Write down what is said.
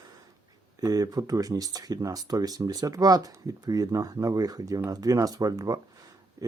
Потужність вхідна 180 Вт. Відповідно, на виході у нас 12 вольт 2.